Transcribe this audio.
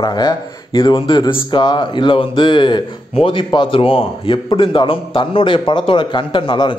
இது வந்து ரிஸ்கா இல்லை வந்து மோதி பார்த்துருவோம், எப்படி இருந்தாலும் தன்னுடைய படத்தோட கண்டென்ட் நல்லா இருந்துச்சு.